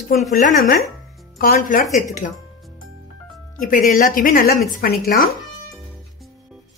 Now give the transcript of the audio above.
Spoon ஃபுல்லாக நம்ம cornflour சேர்த்துக்கலாம். இப்போ இது எல்லாத்தையுமே நல்லா மிக்ஸ் பண்ணிக்கலாம்.